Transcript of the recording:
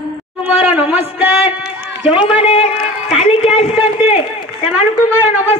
ମୋର ନମସ୍କାର। ଯେଉଁମାନେ ଚାଲିକି ଆସିଛନ୍ତି, ସେମାନଙ୍କୁ ମୋର ନମସ୍କାର।